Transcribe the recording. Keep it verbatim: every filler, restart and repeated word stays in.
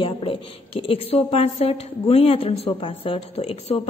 આપણે કે એકસો પાસઠ ગુણ્યા ત્રણસો પાસઠ, તો એકસો.